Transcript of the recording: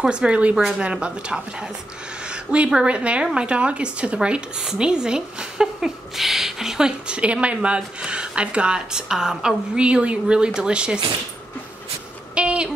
Course, very Libra, and then above the top it has Libra written there. My dog is to the right sneezing. Anyway, today in my mug, I've got a really, really delicious,